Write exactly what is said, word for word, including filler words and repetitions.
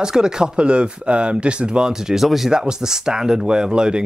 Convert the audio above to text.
That's got a couple of um, disadvantages. Obviously, that was the standard way of loading.